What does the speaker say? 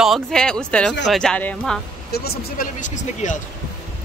Dogs है उस तरफ जा रहे हैं हम। हाँ, तेरे को सबसे पहले विश किसने किया आज?